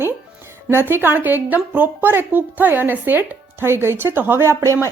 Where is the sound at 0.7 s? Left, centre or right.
Right.